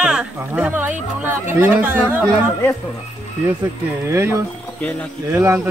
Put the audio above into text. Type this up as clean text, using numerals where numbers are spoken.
Dejémoslo ahí por un lado. Fíjense que ellos, él anda.